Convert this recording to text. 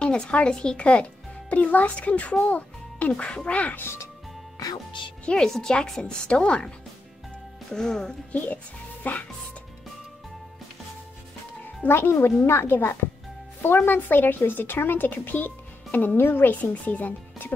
And as hard as he could, but he lost control and crashed. Ouch. Here is Jackson Storm. Ooh, he is fast. Lightning would not give up. 4 months later, he was determined to compete in the new racing season. To